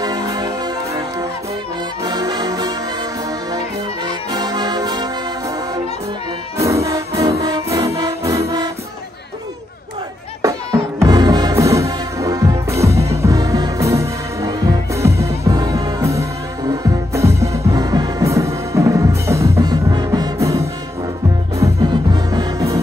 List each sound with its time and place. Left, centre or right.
0.0 s music: centre
2.0 s brass instrument: centre
4.3 s music: centre
6.6 s music: centre
10.4 s music: centre